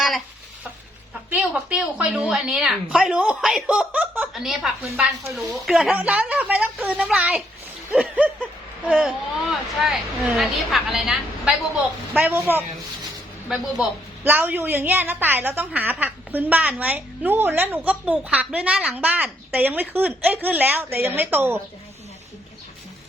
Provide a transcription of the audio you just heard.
อะไร ผักติ้วผักติ้วค่อยรู้อันนี้น่ะ ค่อยรู้ค่อยรู้ อันนี้ผักพื้นบ้านค่อยรู้ เกลือเท่านั้นทำไมต้องกลืนน้ำลาย เออ อ๋อใช่ เออ อันนี้ผักอะไรนะ ใบบัวบก ใบบัวบก ใบบัวบก เราอยู่อย่างเงี้ยนะต่ายเราต้องหาผักพื้นบ้านไว้ นู่นแล้วหนูก็ปลูกผักด้วยนะหลังบ้าน แต่ยังไม่ขึ้น เอ้ยขึ้นแล้ว แต่ยังไม่โต เราจะให้พี่นัทกินแค่ผักนะ